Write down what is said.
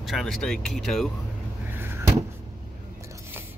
Trying to stay keto.